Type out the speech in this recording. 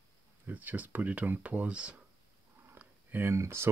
Let's just put it on pause. And so